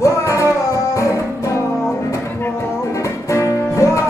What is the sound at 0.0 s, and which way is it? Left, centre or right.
Music, left.